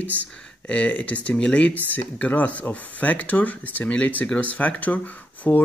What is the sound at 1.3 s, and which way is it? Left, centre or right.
Speech, centre.